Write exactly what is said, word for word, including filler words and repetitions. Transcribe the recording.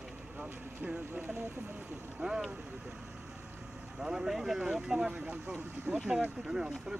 కానీ అసలు.